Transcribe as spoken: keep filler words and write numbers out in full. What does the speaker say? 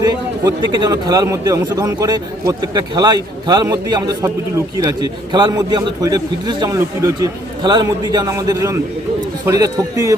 প্রত্যেকে যেন খেলার মধ্যে অংশগ্রহণ করে। প্রত্যেকটা খেলাই, খেলার মধ্যেই আমাদের সব কিছু লুকিয়ে আছে। খেলার মধ্যে আমাদের শরীরের ফিটনেস যেমন লুকিয়ে রয়েছে, খেলার মধ্যেই যেমন আমাদের শরীরের শক্তি।